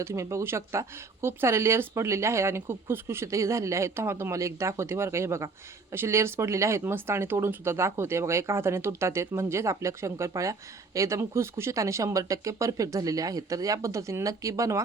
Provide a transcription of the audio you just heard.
तुम्ही बघू शकता, खूप सारे लेयर्स पडलेले आहेत आणि खूप खुसखुशीतही झालेले आहेत. तेव्हा तुम्हाला एक दाखवते बरं का. हे बघा, असे लेयर्स पडलेले आहेत मस्त आणि तोडून सुद्धा दाखवते. बघा, एका हाताने तुटतात आहेत, म्हणजेच आपल्या शंकरपाळ्या एकदम खुसखुशीत आणि 100% परफेक्ट झालेले आहेत. तर या पद्धतीने नक्की बनवा.